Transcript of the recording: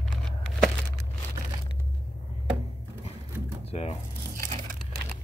So.